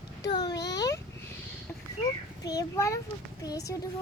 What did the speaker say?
তুমি ফুপ্পি, বড় ফুপ্পি, ছোট।